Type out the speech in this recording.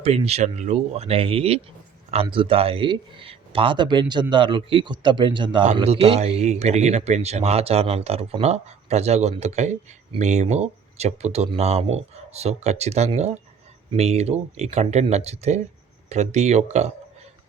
పెన్షన్లు అనేవి అందుతాయి. పాత పెన్షన్దారులకి కొత్త పెన్షన్దారులకి అందుతాయి. పెరిగిన పెన్షన్ మా ఛానల్ తరఫున ప్రజా గొంతుకై మేము చెప్పుతున్నాము. సో ఖచ్చితంగా మీరు ఈ కంటెంట్ నచ్చితే ప్రతి ఒక్క.